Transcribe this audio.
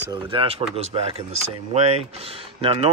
So the dashboard goes back in the same way. Now,